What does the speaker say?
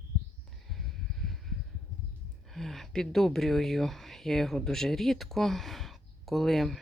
Піддобрюю я його дуже рідко, коли.